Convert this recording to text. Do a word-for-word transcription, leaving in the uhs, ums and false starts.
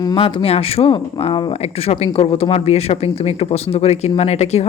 মা তুমি আসো, একটু শপিং করবো, তোমার বিয়ের শপিং তুমি একটু পছন্দ করে কিনবা না, এটা কি হয়?